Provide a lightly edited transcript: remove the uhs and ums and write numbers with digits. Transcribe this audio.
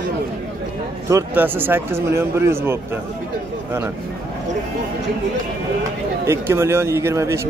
To'rttasi 8 million 100 bo'pti. Mana. 2 million 25.